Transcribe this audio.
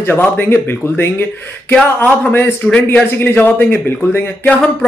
जवाब देंगे? बिल्कुल देंगे। क्या आप हमें स्टूडेंट ईआरसी के लिए जवाब देंगे? बिल्कुल देंगे। क्या हम